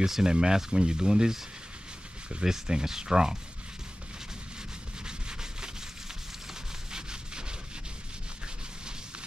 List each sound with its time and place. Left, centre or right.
0.0 s speech: centre
2.4 s speech: centre
5.0 s rub: right